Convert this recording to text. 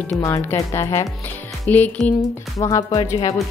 Demand करता है, लेकिन वहाँ पर जो है वो।